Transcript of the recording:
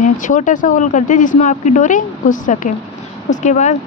हैं, छोटा सा होल करते हैं जिसमें आपकी डोरी घुस सके। उसके बाद।